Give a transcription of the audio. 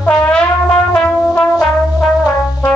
(no speech)